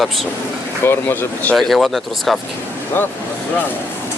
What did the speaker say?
Lepszy. Bor może być To jakie ładne truskawki. No, naturalne.